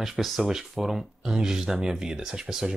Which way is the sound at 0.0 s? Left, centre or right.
Centre.